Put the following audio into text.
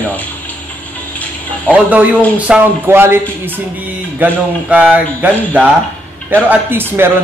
No? Although yung sound quality is hindi ganong kaganda, pero at least meron.